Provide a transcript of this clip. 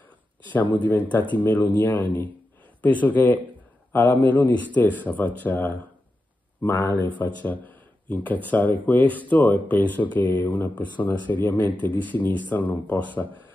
Siamo diventati meloniani. Penso che alla Meloni stessa faccia male, faccia incazzare questo, e penso che una persona seriamente di sinistra non possa